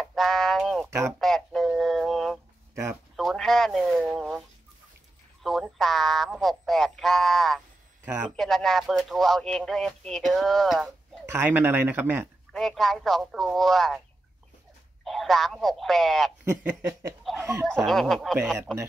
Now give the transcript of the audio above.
ดัง ครับ 081 ครับ 051 0368 ค่ะ ครับ พิจารณาเบอร์โทรเอาเองเด้อ FC เด้อ ท้ายมันอะไรนะครับแม่ เลขท้ายสองตัว 368 368 นะ